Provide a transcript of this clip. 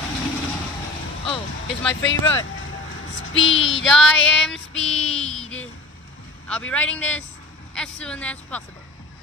Oh, it's my favorite. Speed, I am speed. I'll be writing this as soon as possible.